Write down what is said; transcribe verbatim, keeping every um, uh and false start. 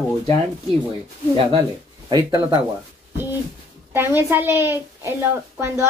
Llanquihue. Ya, dale. Ahí está la tagua. Y también sale el, cuando